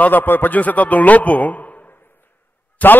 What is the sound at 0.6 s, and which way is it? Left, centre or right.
A man's voice, left.